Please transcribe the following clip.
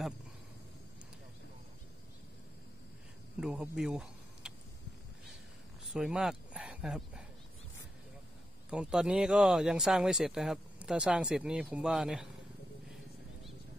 ครับ ดูครับวิว สวยมากนะครับ ตอนนี้ก็ยังสร้างไม่เสร็จนะครับ ถ้าสร้างเสร็จนี่ผมว่าเนี่ย